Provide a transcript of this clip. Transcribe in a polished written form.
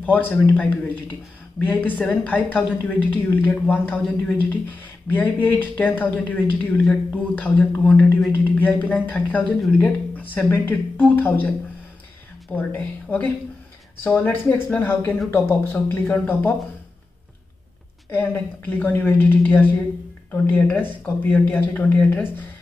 475 USDT. VIP 7, 5000 USDT, you will get 1000 USDT. VIP 8, 10,000 USDT, you will get 2200 USDT. VIP 9, 30,000, you will get 72,000 per day. Okay, so let me explain how can you top up. So click on top up and click on USDT TRC20 address, copy your TRC20 address.